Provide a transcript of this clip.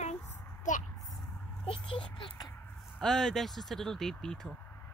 Yes. Oh, that's just a little dead beetle.